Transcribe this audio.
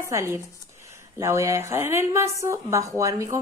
Salir. La voy a dejar en el mazo, va a jugar mi